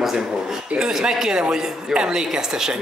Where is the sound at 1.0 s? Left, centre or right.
Centre.